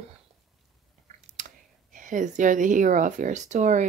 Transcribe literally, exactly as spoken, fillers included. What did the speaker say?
Is you're the hero of your story.